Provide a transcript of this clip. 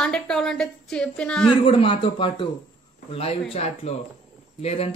Contact అవ్వాలంటే చెప్పిన మీరు కూడా మాతో పాటు లైవ్ చాట్ లో లేదంటే.